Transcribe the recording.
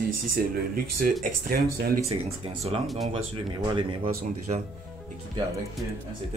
Ici, c'est le luxe extrême, c'est un luxe insolent. Donc, on voit sur le miroir, les miroirs sont déjà équipés avec un certain